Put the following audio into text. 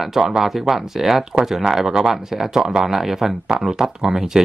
Bạn chọn vào thì các bạn sẽ quay trở lại và các bạn sẽ chọn vào lại cái phần tạo nút tắt của màn hình chính.